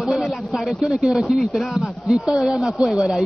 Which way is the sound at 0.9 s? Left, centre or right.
Centre.